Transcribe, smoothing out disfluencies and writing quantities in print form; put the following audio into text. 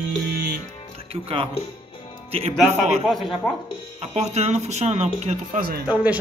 E tá aqui o carro. Dá pra abrir a porta, fechar a porta? A porta ainda não funciona não, porque eu tô fazendo. Então deixa.